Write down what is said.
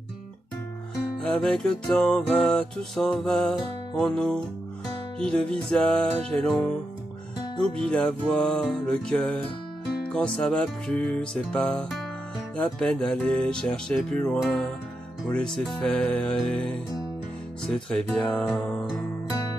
Avec le temps va, tout s'en va, on oublie le visage et l'on oublie la voix, le cœur. Quand ça va plus, c'est pas la peine d'aller chercher plus loin, faut laisser faire et c'est très bien.